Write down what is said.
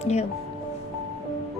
Yeah.